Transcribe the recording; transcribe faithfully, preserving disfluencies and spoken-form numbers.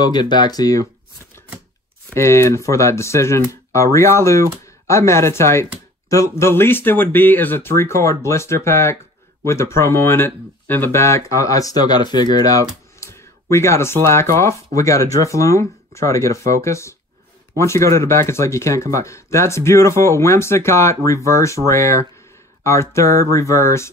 Get back to you and for that decision. Uh, Riolu, a Meditite. The, the least it would be is a three-card blister pack with the promo in it in the back. I, I still got to figure it out. We got a Slack Off. We got a Drifloon. Try to get a focus. Once you go to the back, it's like you can't come back. That's beautiful. A Whimsicott reverse rare. Our third reverse.